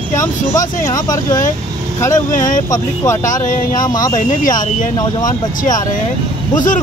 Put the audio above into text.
कि हम सुबह से यहाँ पर जो है खड़े हुए हैं, पब्लिक को हटा रहे हैं। यहाँ माँ बहनें भी आ रही है, नौजवान बच्चे आ रहे हैं, बुजुर्ग।